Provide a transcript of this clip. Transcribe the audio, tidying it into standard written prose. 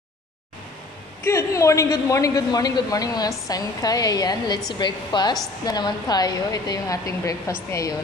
Good morning, good morning, good morning, good morning mga sangkay. Ayan, let's breakfast na naman tayo. Ito yung ating breakfast ngayon.